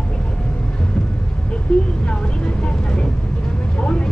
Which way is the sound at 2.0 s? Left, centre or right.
Centre.